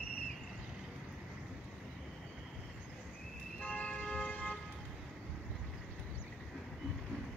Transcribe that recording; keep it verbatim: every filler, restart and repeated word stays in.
(no speech)